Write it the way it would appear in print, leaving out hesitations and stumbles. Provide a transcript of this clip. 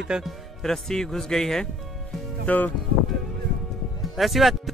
तक रस्सी घुस गई है। तो ऐसी बात।